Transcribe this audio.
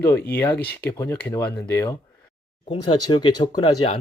더 이해하기 쉽게 번역해 놓았는데요. 공사 지역에 접근하지.